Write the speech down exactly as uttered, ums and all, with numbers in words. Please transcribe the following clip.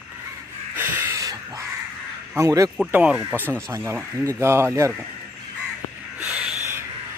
அங்கே ஒரே கூட்டமாக இருக்கும் பசங்க சாயங்காலம். இங்கே காலியாக இருக்கும்.